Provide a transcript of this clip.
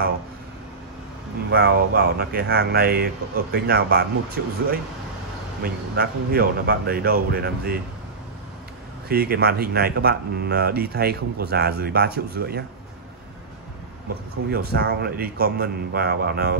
vào bảo là cái hàng này ở kênh nào bán 1,5 triệu. Mình cũng đã không hiểu là bạn đấy đầu để làm gì. Khi cái màn hình này các bạn đi thay không có giá dưới 3,5 triệu nhá. Mà không hiểu sao lại đi comment vào bảo là.